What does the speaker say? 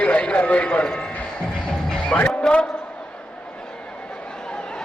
ஐயனார் கோயில் மாடு.